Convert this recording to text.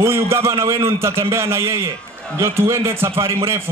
Huyu gavana wenu nitatembea na yeye ndio tuende safari mrefu.